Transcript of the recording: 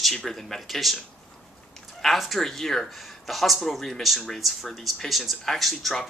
Cheaper than medication. After a year, the hospital readmission rates for these patients actually dropped.